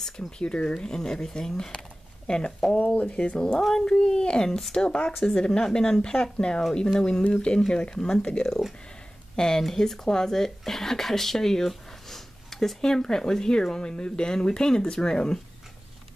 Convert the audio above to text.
Computer and everything. And all of his laundry and still boxes that have not been unpacked now, even though we moved in here like a month ago. And his closet, and I gotta show you, this handprint was here when we moved in. We painted this room.